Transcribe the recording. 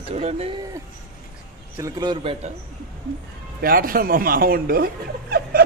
చూడండి, చిలకలూరుపేట పేటలో మా మావుండు.